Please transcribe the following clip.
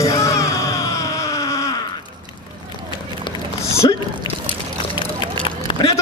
しい。ありがとう。